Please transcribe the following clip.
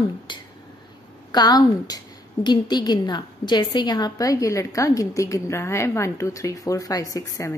Count, गिनती गिनना। जैसे यहाँ पर ये लड़का गिनती गिन रहा है 1 2 3 4 5 6 7।